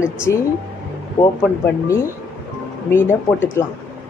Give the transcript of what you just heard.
வச்சு ஓப்பன் பண்ணி மீனை போட்டுக்கலாம்.